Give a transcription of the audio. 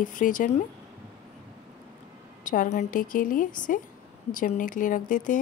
Freezer में 4 घंटे के लिए इसे जमने के लिए रख देते हैं।